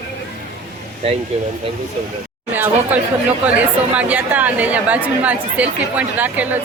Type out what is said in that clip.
Thank you, ma'am, thank you so much. અમે આ vocal for local એ શોમાં ગયા હતા અને અહીંયા બાજુમાં જ સેલ્ફી પોઈન્ટ રાખેલો.